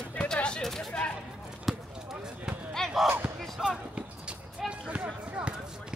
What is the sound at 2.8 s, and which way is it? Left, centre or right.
Basketball bounce, centre.